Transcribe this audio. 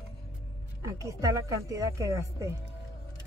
Aquí está la cantidad que gasté.